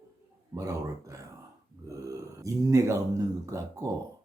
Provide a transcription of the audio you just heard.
뭐라 그럴까요? 인내가 없는 것 같고.